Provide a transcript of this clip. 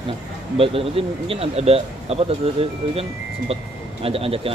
Nah, berarti mungkin ada apa tadi kan sempat ngajak-ngajakin.